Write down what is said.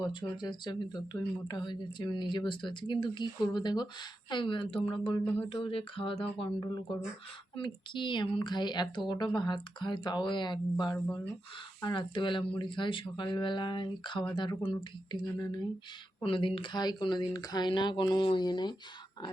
বছর যাচ্ছে আমি ততই মোটা হয়ে যাচ্ছি, আমি নিজে বুঝতে পারছি। কিন্তু কী করবো দেখো, তোমরা বলবে হয়তো যে খাওয়া দাওয়া কন্ট্রোল করো। আমি কী এমন খাই, এত কটা ভাত খাই তাও একবার বলো। আর রাত্রিবেলা মুড়ি খাই, সকালবেলায় খাওয়া দাওয়ার কোনো ঠিক ঠিকানা নেই, কোনো দিন খাই কোনো দিন খাই না, কোনো ইয়ে নেই। আর।